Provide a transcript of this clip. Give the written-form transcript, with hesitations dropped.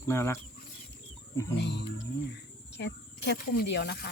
น่ารัก อื้อหือ แค่พุ่มเดียวนะคะ